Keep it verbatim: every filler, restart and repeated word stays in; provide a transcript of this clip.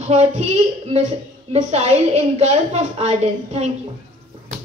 Houthi miss- missile in Gulf of Aden. Thank you.